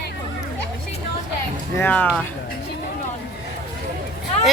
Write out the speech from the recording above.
Yeah.